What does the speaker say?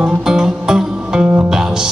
About